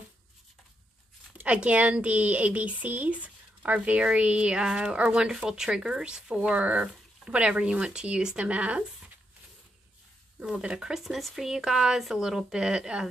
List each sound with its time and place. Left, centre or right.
1.4 s a woman's voice: right
5.2 s a woman's voice: centre
10.4 s speech: right